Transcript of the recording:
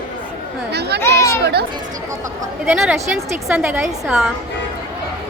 ನಂಗೊಂದು ಟೇಸ್ಟ್ ಕೊಡು. ಇದೇನೋ ರಷ್ಯನ್ ಸ್ಟಿಕ್ಸ್ ಅಂತೆ ಗೈಸ್.